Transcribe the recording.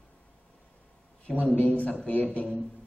Human beings are creating